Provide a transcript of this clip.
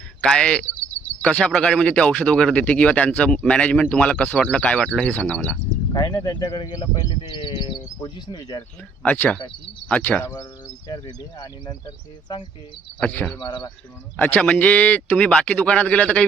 काय कशा प्रकारे म्हणजे ते औषध वगैरे देते किंवा त्यांचं मॅनेजमेंट तुम्हाला कसं वाटलं, काय वाटलं, हे सांगा मला. काही नाही, त्यांच्याकडे गेलं पहिले ते पोझिशन विचारते पिकाची. बराबर विचारते ते आणि नंतर ते सांगते हे मारा लागते म्हणून. अच्छा, म्हणजे तुम्ही बाकी दुकानात गेला तर काही.